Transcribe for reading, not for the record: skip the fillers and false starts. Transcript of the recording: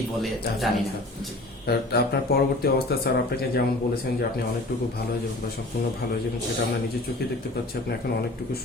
বলে জানি না। জি। আপনার পরবর্তী অবস্থা স্যার আপনাকে যেমন বলেছেন যে আপনি অনেকটুকু ভালো হয়ে যাবেন বা সম্পূর্ণ ভালো হয়ে যাবেন, সেটা আমরা নিজের চোখে দেখতে পাচ্ছি। আপনি এখন অনেকটুকু।